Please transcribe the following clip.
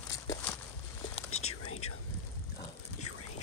Did you range them? Did you range?